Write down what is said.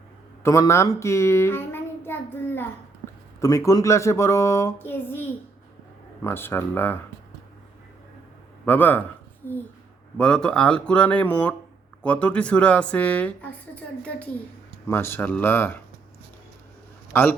তোমার নাম কি? আইমান ইবনে আব্দুল্লাহ। তুমি কোন ক্লাসে পড়ো? কেজি। মাশাআল্লাহ। বাবা, কি? বলো তো আল কোরআনে মোট কতটি সূরা আছে? 114টি। মাশাআল্লাহ। আল।